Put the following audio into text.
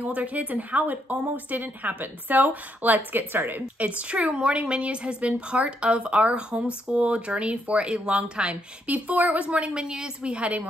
Older kids and how it almost didn't happen. So let's get started. It's true, MorningMenus has been part of our homeschool journey for a long time. Before it was Morning Menus, we had a